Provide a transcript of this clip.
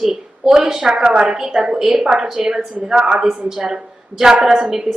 Police శాఖ వారికి తగు ఏర్పాట్లు చేయవలసిందిగా ఆదేశించారు. జాతర.